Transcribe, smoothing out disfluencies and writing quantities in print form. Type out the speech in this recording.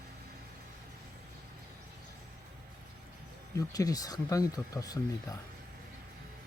육질이 상당히 두텁습니다.